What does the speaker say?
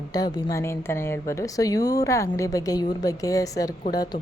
ಅಭಿಮಾನಿ ಅಂತಲೇ ಹೇಳ್ಬೋದು. ಸೊ ಇವರ ಅಂಗಡಿ ಬಗ್ಗೆ, ಇವ್ರ ಬಗ್ಗೆ ಸರ್ ಕೂಡ.